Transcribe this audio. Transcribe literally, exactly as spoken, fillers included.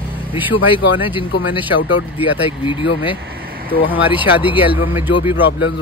रिशु भाई कौन है? जिनको मैंने शाउट आउट दिया था एक वीडियो में। तो हमारी शादी की एल्बम में जो भी प्रॉब्लम्स।